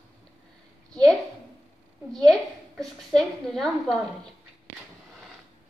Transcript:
Եվ կսկսենք նրան վառել։